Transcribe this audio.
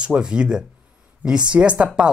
Sua vida. E se esta palavra